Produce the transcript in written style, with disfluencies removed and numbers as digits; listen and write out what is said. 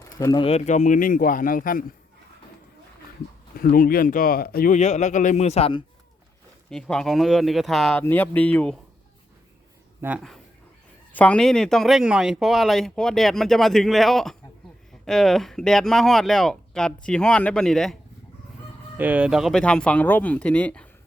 ส่วนน้องเอิร์ธก็มือนิ่งกว่านะทุกท่าน ลุงเลื่อนก็อายุเยอะแล้วก็เลยมือสั่น นี่ฝั่งของน้องเอิร์ธนี่ก็ทาเนียบดีอยู่นะ ฝั่งนี้นี่ต้องเร่งหน่อยเพราะว่าอะไร เพราะว่าแดดมันจะมาถึงแล้ว เออ แดดมาฮอดแล้วกัดสีฮ้อนได้ปะนี่เด้ เออเราก็ไปทำฝั่งร่มทีนี้